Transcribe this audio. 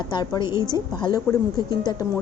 তারপরে এই যে ভালো করে মুখে কিন্তু একটা।